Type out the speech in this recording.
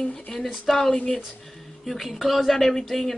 And installing it, you can close out everything and